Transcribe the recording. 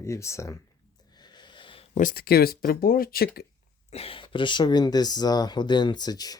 І все. Ось такий ось приборчик. Прийшов він десь за 11.